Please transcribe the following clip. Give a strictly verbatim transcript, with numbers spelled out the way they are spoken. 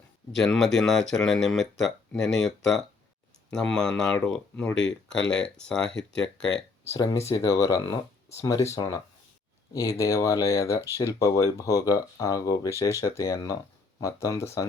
ಜನ್ಮದಿನಾಚರಣೆ ನಿಮಿತ್ತ ನೆನೆಯುತ್ತಾ ನಮ್ಮ ನಾಡು, ನುಡಿ, ಕಲೆ, ಸಾಹಿತ್ಯಕ್ಕೆ ಶ್ರಮಿಸಿದವರನ್ನು ಸ್ಮರಿಸೋಣ. ಈ ದೇವಾಲಯದ ಶಿಲ್ಪ ವೈಭೋಗ ಹಾಗೂ ವಿಶೇಷತೆಯನ್ನು ಮತ್ತೊಂದು.